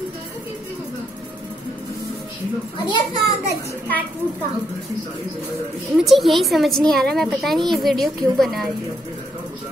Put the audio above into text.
और ये कागज कार्टून का। मुझे यही समझ नहीं आ रहा, मैं पता नहीं ये वीडियो क्यों बना रही हूँ।